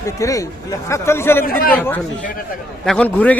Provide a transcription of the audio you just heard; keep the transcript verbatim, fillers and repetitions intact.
বিক্রি সাতচল্লিশ হলে বিক্রি করবো। এখন ঘুরে।